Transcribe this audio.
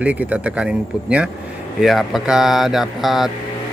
Kita tekan inputnya ya, apakah dapat.